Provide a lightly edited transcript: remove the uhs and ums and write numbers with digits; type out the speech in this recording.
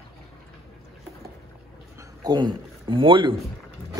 Com molho.